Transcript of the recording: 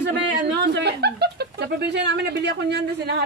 Sa may ano, sa probinsya namin, nabili ako niyan na.